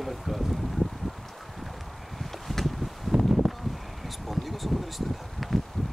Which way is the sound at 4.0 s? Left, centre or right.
Centre.